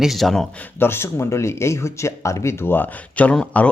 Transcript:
জানো। দর্শক মণ্ডলী, এই হচ্ছে আরবি দোয়া। চলুন আরও।